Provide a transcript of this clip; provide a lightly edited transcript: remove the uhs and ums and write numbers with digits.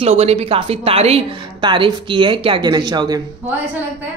लोगों ने भी काफी तारीफ की है, क्या कहना चाहोगे? बहुत अच्छा लगता है।